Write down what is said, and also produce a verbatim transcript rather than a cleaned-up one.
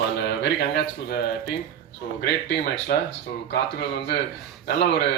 And very congrats to the team. So great team ஆக்சுவலாக. So Karthik வந்து நல்ல ஒரு.